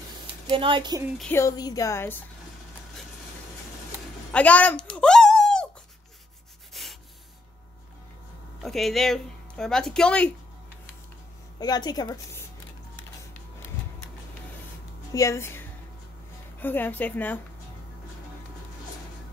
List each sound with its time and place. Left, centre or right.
0.5 s a woman's voice: right
1.0 s speech: centre
1.3 s a woman's voice: centre
4.3 s a sound: centre
6.7 s a sound: centre
8.6 s speech: centre
11.6 s a woman's voice: centre
15.1 s a woman's voice: centre